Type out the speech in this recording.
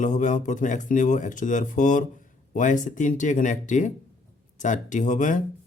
হবে। আমার প্রথমে এক্স নেব, x to the power 4, Y আছে তিনটি, এখানে একটি, চারটি হবে।